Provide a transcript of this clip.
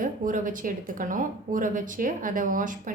ஊற வச்சு எடுத்துக்கணும். ஊற வச்சு அதை வாஷ் பண்ணி.